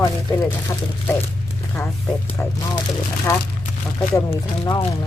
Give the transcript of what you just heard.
นี้ไปเลยนะคะ เป็นเป็ดนะคะ เป็ดใส่หม้อไปเลยนะคะ มันก็จะมีทั้งน่อง